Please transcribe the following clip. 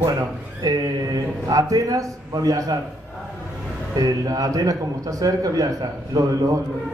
Bueno, Atenas va a viajar. Atenas, como está cerca, viaja.